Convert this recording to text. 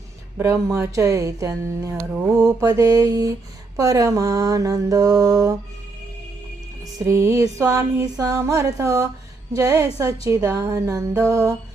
ब्रह्मचैतन्य रूप देई परमानंद. श्री स्वामी समर्थ जय सच्चिदानंद.